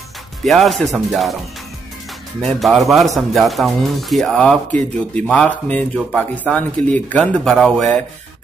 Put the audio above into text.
प्यार से समझा रहा हूँ। मैं बार बार समझाता हूँ कि आपके जो दिमाग में जो पाकिस्तान के लिए गंद भरा हुआ है।